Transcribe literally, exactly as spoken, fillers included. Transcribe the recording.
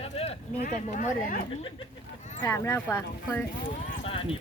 นี่กันบ่หมดแล้วเนี่ย ถามแล้วกว่าค่อย